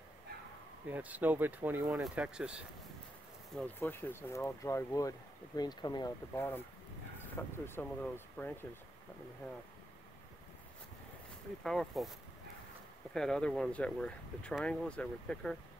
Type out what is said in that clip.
We had Snowvid 21 in Texas, in those bushes, and they're all dry wood. The green's coming out at the bottom. It's cut through some of those branches, cut them in half. Pretty powerful. I've had other ones that were the triangles that were thicker.